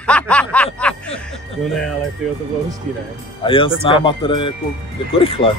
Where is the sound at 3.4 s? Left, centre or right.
Centre.